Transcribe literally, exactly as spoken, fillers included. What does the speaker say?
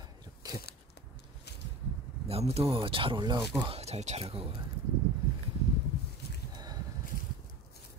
이렇게 나무도 잘 올라오고 잘 자라고.